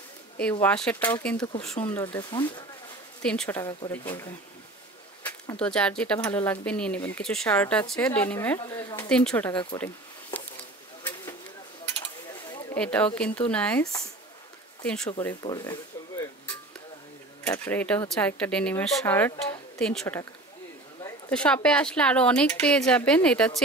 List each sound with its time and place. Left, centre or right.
0.4 s speech: centre
9.1 s speech: centre
12.7 s speech: centre
15.4 s speech: centre
17.4 s speech: centre
21.3 s a woman's voice: centre